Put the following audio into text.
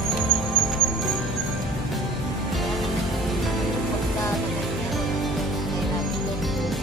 Pagka.